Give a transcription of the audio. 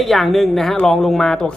อีกอย่างหนึ่งนะฮะลองลงมาตัว